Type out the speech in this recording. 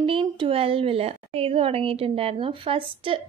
1912 ചെയ്തു തുടങ്ങിയിട്ടുണ്ടായിരുന്നു. ഫസ്റ്റ്.